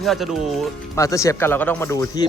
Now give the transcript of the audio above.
ที่เราจะดู MasterChef กันเราก็ต้องมาดูที่